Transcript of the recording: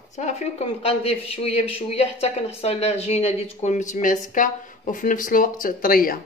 صافي، وكنبقى نضيف شوية بشوية حتى كنحصل على العجينة اللي تكون متماسكة وفي نفس الوقت طرية.